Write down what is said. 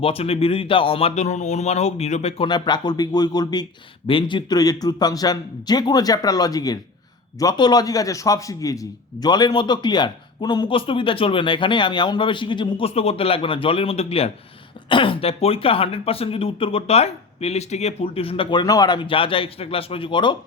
বচনের বিরোধিতা, অমাধ্যম অনুমান হোক, নিরপেক্ষ নয়, প্রাকল্পিক বৈকল্পিক, ভেনচিত্র, যে ট্রুথ ফাংশন, যে কোনো চ্যাপ্টার লজিকের যত লজিক আছে সব শিখিয়েছি, জলের মতো ক্লিয়ার। কোনো মুখস্থ বিদ্যা চলবে না এখানে। আমি এমনভাবে শিখেছি মুখস্থ করতে লাগবে না, জলের মতো ক্লিয়ার। তাই পরীক্ষা 100% যদি উত্তর করতে হয়, প্লে লিস্টে গিয়ে ফুল টিউশনটা করে নাও। আর আমি যা যা এক্সট্রা ক্লাস করেছি করো।